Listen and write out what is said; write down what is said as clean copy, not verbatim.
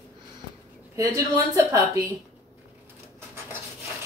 Pigeon wants a puppy.